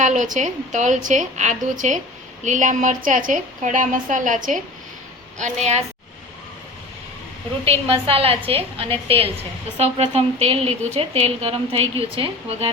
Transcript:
મસાલો છે, તલ છે, આદુ છે, લીલા મરચાં છે, ખડા મસાલા છે અને આ રૂટીન મસાલા છે અને તેલ છે. તો સૌપ્રથમ તેલ લીધું છે. તેલ ગરમ થઈ ગયું છે. વઘાર.